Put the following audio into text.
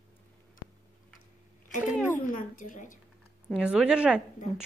Это внизу надо держать. Внизу держать? Да.